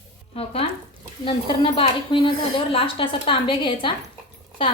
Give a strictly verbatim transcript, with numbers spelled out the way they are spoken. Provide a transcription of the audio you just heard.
हो का? नंतर ना बारीक होईना झाल्यावर लास्ट असा तांब्या घ्यायचा.